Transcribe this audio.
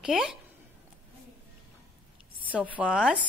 Okay. So first